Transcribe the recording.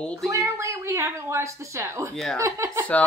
Clearly, we haven't watched the show. Yeah. So.